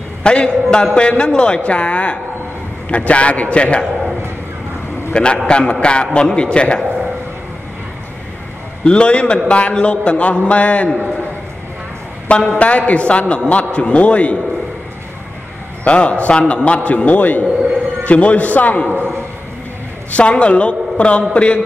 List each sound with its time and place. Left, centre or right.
0.2 s a man's voice: centre
5.1 s a man's voice: left
8.8 s a man's voice: left
12.3 s a man's voice: centre
15.8 s a man's voice: left
18.9 s a man's voice: right
20.1 s a man's voice: left